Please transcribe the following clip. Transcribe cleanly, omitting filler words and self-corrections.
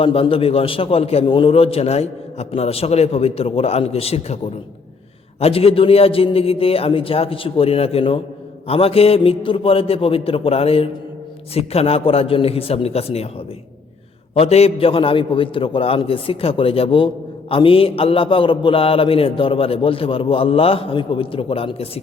বান্ধবীগণ, সকলকে আমি অনুরোধ জানাই, আপনারা সকলে পবিত্র কোরআনকে শিক্ষা করুন। আজকে দুনিয়া জিন্দগিতে আমি যা কিছু করি না কেন, আমাকে মৃত্যুর পরেতে পবিত্র কোরআনের শিক্ষা না করার জন্য হিসাব নিকাশ নেওয়া হবে। অতএব যখন আমি পবিত্র কোরআনকে শিক্ষা করে যাব, আমি আল্লাহ পাক রাব্বুল আলামিনের দরবারে বলতে পারবো, আল্লাহ, আমি পবিত্র কোরআনকে শিক্ষা।